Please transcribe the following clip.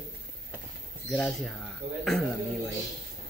Gracias al amigo ahí.